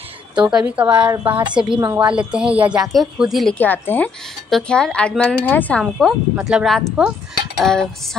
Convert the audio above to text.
तो कभी कभार बाहर से भी मंगवा लेते हैं या जाके खुद ही लेके आते हैं। तो खैर आज मन है शाम को, मतलब रात को।